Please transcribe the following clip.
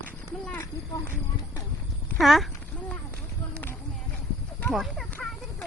มันลากสุดกว่าของแม่เลย ฮะ มันลากสุดกว่ารุ่นของแม่เลย บอก